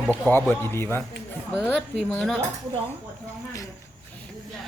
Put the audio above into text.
บอกกอเบิดอีดีวะ เบิร์ดฝีมือเนาะ